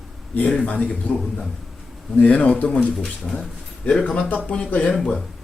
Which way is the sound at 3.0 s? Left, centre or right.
Centre.